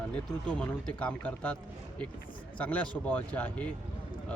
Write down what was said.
नेतृत्व म्हणून ते काम करतात. एक चांगल्या स्वभावाचे आहे.